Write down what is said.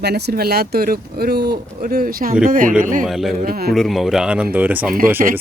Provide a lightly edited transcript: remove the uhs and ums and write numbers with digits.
മനസ്സിന് വല്ലാത്തൊരു ഒരു ഒരു ഒരു കുളിർമ അല്ലേ? ഒരു കുളിർമ, ഒരു ആനന്ദം, ഒരു സന്തോഷം, ഒരു.